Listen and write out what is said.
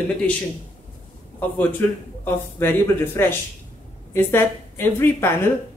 Limitation of variable refresh is that every panel